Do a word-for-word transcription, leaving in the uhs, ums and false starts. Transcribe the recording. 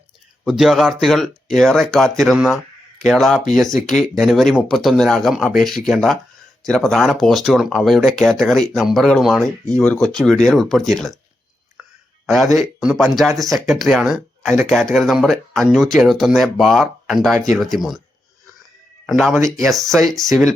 ഉദ്യോഗാർത്ഥികൾ ഏറെ കാത്തിരുന്ന കേരള പി എസ് സിക്ക് ജനുവരി മുപ്പത്തൊന്നിനകം അപേക്ഷിക്കേണ്ട ചില പ്രധാന പോസ്റ്റുകളും അവയുടെ കാറ്റഗറി നമ്പറുകളുമാണ് ഈ ഒരു കൊച്ചു വീഡിയോയിൽ ഉൾപ്പെടുത്തിയിട്ടുള്ളത്. അതായത് ഒന്ന് പഞ്ചായത്ത് സെക്രട്ടറിയാണ്. അതിൻ്റെ കാറ്റഗറി നമ്പർ അഞ്ഞൂറ്റി എഴുപത്തൊന്ന് ബാർ രണ്ടായിരത്തി ഇരുപത്തി മൂന്ന്. രണ്ടാമത് S I civil.